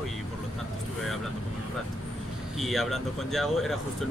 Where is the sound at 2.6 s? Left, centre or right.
Centre.